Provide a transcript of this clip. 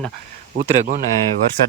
ઉતરે ગયો ને વરસાદ.